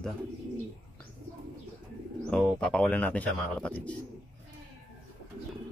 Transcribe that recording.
So, papawalan natin siya mga kalapatids.